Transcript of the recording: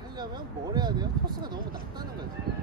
하려면 뭘 해야 돼요? 토스가 너무 낮다는 거예요.